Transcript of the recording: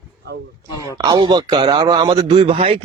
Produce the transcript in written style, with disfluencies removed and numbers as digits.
আবু বাক্কার। আর আমাদের দুই ভাই।